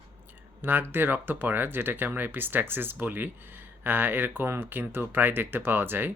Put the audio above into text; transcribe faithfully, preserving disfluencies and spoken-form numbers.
নাক দিয়ে রক্ত পড়া, যেটাকে আমরা এপিস্ট্যাক্সিস বলি, এরকম কিন্তু প্রায় দেখতে পাওয়া যায়।